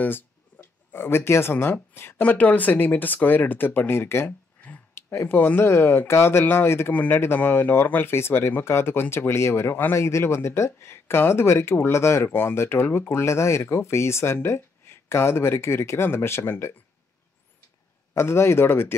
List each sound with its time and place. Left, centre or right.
0.0 s speech: left
2.2 s speech: left
6.9 s speech: left
7.3 s speech: left
9.9 s speech: left
12.3 s speech: left
13.1 s speech: left
18.1 s speech: left